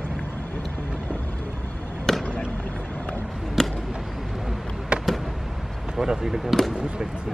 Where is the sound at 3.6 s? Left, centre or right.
Centre.